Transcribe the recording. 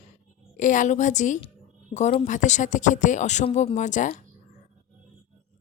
এই আলু ভাজি গরম ভাতের সাথে খেতে অসম্ভব মজা।